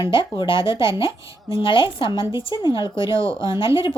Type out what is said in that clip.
കൂടാതെ തന്നെ നിങ്ങളെ സംബന്ധിച്ച് നിങ്ങൾക്കൊരു നല്ലൊരു